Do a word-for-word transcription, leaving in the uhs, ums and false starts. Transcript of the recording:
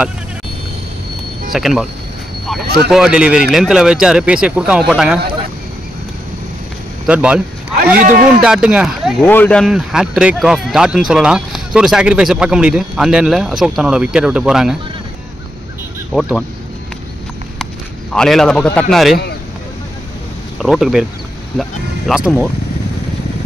Second ball super delivery, லென்த்தில் வச்சாரு, பேசியே கொடுக்காம போட்டாங்க. தேர்ட் பால் இதுவும் டாட்டுங்க. Golden hat-trick of டாட்டுன்னு சொல்லலாம். ஸோ ஒரு சாக்ரிஃபைஸை பார்க்க முடியுது. அந்த எண்டில் அசோக் தன்னோட விக்கெட்டை விட்டு போகிறாங்க. ஃபோர்த் ஒன் ஆளையில அதை பக்கம் தட்டினாரு, ரோட்டுக்கு போயிருக்கு. இல்லை, லாஸ்ட் மோர்.